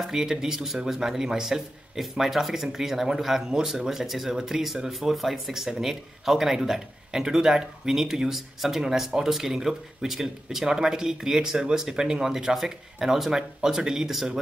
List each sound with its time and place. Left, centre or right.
0.0 s speech: centre